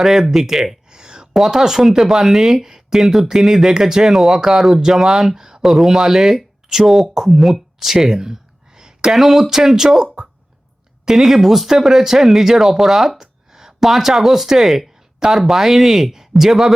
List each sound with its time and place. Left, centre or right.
0.0 s speech: centre
0.9 s a sound: right
1.4 s speech: centre
4.1 s speech: centre
4.4 s speech: centre
4.9 s speech: centre
5.4 s a sound: centre
5.6 s speech: centre
7.1 s speech: centre
7.3 s speech: centre
8.8 s a sound: right
9.1 s speech: centre